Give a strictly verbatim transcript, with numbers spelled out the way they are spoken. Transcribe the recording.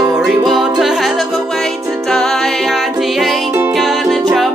What a hell of a way to die, and he ain't gonna jump.